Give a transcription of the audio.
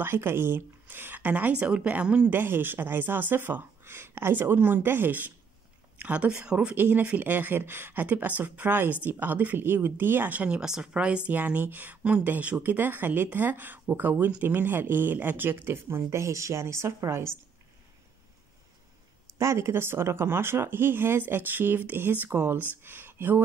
الضاحكة إيه؟ أنا عايزة أقول بقى مندهش، أنا عايزاها صفة، عايزة أقول مندهش، هضيف حروف إيه هنا في الآخر؟ هتبقى surprised، يبقى هضيف ال E وال D عشان يبقى surprised يعني مندهش. وكده خليتها وكونت منها الايه؟ ال adjective مندهش يعني surprised. بعد كده السؤال رقم 10، he has achieved his goals. هو.